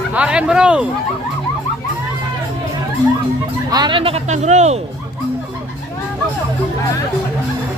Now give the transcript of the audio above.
RN, bro. RN dah ke atas, bro.